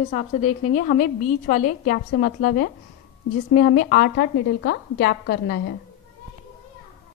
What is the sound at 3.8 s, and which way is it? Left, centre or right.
A woman's voice, left.